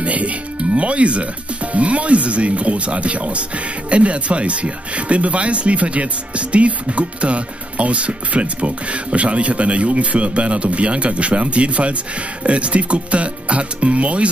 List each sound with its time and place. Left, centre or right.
0.0 s speech: right